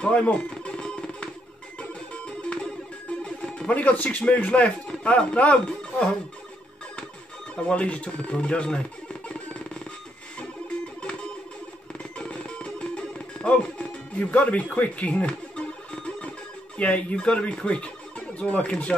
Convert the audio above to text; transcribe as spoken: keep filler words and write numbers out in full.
Climb up. I've only got six moves left. Ah, no! Oh. Oh, well, he's took the plunge, hasn't he? Oh, you've got to be quick, Keenan. Yeah, you've got to be quick. That's all I can say.